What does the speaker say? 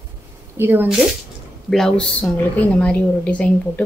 இது வந்து ப்ளவுஸ் உங்களுக்கு இந்த மாதிரி ஒரு டிசைன் போட்டு.